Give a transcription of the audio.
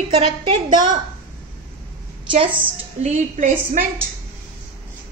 Corrected the chest lead placement.